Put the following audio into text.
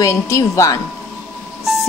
21.